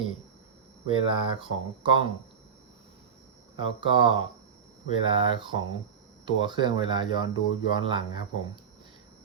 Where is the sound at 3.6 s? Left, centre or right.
Centre.